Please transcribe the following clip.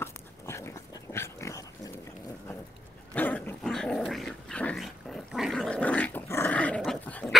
(no speech)